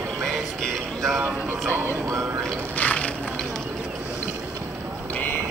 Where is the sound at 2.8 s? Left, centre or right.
Left.